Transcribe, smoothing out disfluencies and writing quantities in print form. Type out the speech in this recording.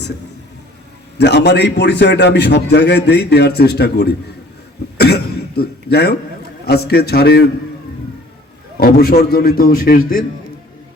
যে আমার এই পরিচয়টা আমি সব জায়গায় দেওয়ার চেষ্টা করি। তো যাই হোক, আজকে ছাড়ের অবসরজনিত শেষ দিন।